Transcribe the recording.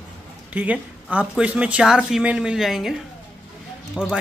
ठीक है। आपको इसमें 4 फीमेल मिल जाएंगे और बाकी।